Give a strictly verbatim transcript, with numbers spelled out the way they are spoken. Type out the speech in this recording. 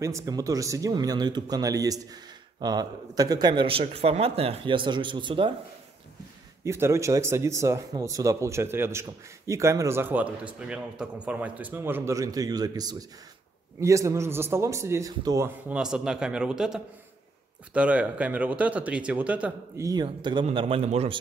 Принципе, мы тоже сидим, у меня на YouTube-канале есть, а, так как камера широкоформатная, я сажусь вот сюда, и второй человек садится, ну, вот сюда, получается, рядышком, и камера захватывает, то есть примерно в таком формате, то есть мы можем даже интервью записывать. Если нужно за столом сидеть, то у нас одна камера вот эта, вторая камера вот эта, третья вот эта, и тогда мы нормально можем все.